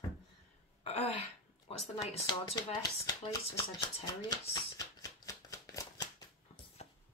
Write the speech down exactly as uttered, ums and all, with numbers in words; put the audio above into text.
Uh, what's the Knight of Swords reversed, please, for Sagittarius?